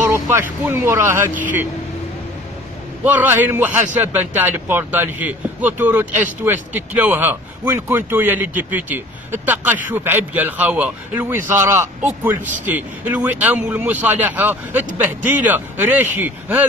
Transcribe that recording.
أوروبا شكون مورا هذا الشيء؟ وراهي المحاسبة نتاع le port d'Alger، l'autoroute Est-Ouest كتلوها، وين كنتو يا les députés؟ التقشف عبيا الخوا، الوزراء وكل فستي، الوئام والمصالحة تبهديله راشي.